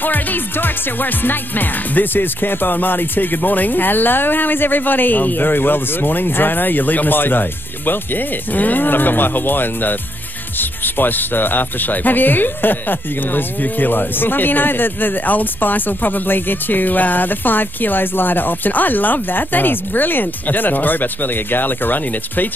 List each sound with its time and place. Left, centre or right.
0.0 s speech: left